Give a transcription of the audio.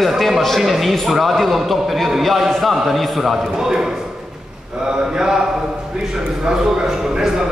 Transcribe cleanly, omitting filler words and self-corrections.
Da te mašine nisu radile u tom periodu. Ja i znam da nisu radile. Molim vas, ja pričam iz razloga što ne znam.